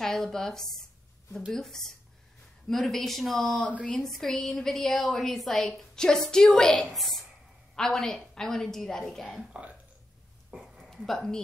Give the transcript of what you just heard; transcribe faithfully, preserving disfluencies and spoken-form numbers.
LaBeouf's, LaBeouf's motivational green screen video where he's like, just do it. I want to, I want to do that again. I, But me.